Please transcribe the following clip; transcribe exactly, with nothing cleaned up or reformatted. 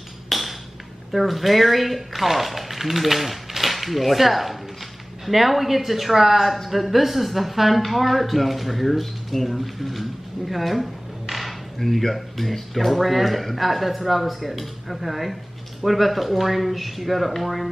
They're very colorful. Yeah. I like So, now we get to try, the, this is the fun part. No, right here's orange. Okay. And you got these dark red. red. Uh, that's what I was getting. Okay. What about the orange? You got an orange.